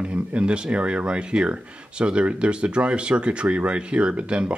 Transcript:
In this area right here. So there's the drive circuitry right here, but then